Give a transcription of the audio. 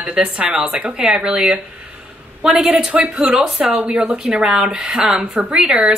This time I was like, okay, I really want to get a toy poodle, so we were looking around for breeders.